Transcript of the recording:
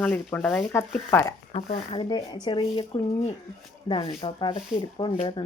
ഇരിപ്പുണ്ട്, അതായത് കത്തിപ്പാര. അപ്പോൾ അതിന്റെ ചെറിയ കുഞ്ഞി ഇതാണ് കേട്ടോ. അപ്പോൾ അതൊക്കെ ഇരിപ്പുണ്ട്.